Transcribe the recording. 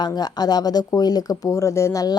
அதாவது கோயிலுக்கு போகிறது, நல்லா.